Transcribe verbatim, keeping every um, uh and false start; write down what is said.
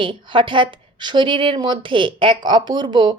হঠাৎ শরীরের মধ্যে এক অপূর্ব।